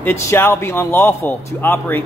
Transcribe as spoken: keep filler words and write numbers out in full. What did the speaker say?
It shall be unlawful to operate.